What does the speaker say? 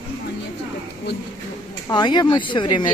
А, нет, мы все время.